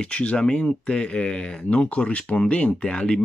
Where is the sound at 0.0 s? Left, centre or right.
Left.